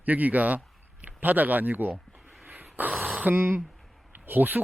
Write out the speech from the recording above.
여기가 바다가 아니고 큰 호수.